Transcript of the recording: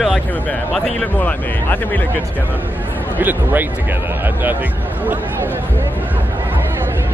Like him a bit, but I think you look more like me. I think we look good together. We look great together. I think.